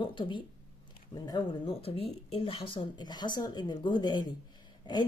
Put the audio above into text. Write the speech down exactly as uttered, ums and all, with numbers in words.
النقطة B، من أول النقطة B إيه اللي حصل؟ اللي حصل إن الجهد عالي. عالي.